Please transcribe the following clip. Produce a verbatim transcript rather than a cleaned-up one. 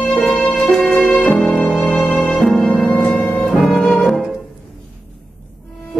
(no speech)